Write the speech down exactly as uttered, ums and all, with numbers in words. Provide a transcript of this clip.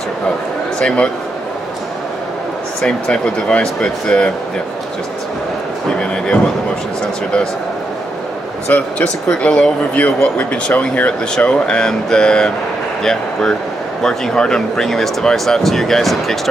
Well, same same type of device, but uh, yeah, just to give you an idea of what the motion sensor does. So just a quick little overview of what we've been showing here at the show, and uh, yeah, we're working hard on bringing this device out to you guys at Kickstarter.